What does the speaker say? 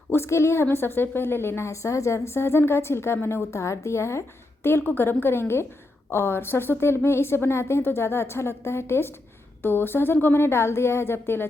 उसके लिए हमें सबसे पहले लेना है सहजन। सहजन का छिलका मैंने उतार दिया है। तेल को गर्म करेंगे और सरसों तेल में इसे बनाते हैं तो ज़्यादा अच्छा लगता है टेस्ट। तो सहजन को मैंने डाल दिया है। जब तेल।